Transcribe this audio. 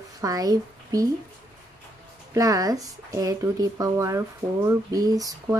5b plus a to the power 4b square.